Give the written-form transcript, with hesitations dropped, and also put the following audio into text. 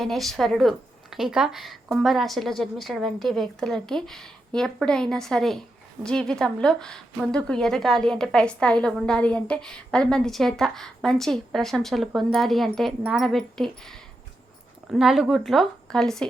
శనేశ్వరుడు. ఇక కుంభరాశిలో జన్మించినటువంటి వ్యక్తులకి ఎప్పుడైనా సరే జీవితంలో ముందుకు ఎదగాలి అంటే, పై స్థాయిలో ఉండాలి అంటే, 10 మంది చేత మంచి ప్రశంసలు పొందాలి అంటే నానబెట్టి నలుగురిలో కలిసి.